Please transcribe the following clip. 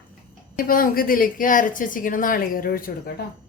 ഇപ്പോൾ നമുക്ക് ഇതിലേക്ക് അരച്ച് വെച്ചിരിക്കുന്ന നാളികേരം ഒഴിച്ചു കൊടുക്കാം കേട്ടോ.